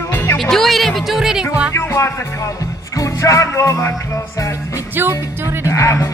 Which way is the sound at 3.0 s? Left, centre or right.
Left.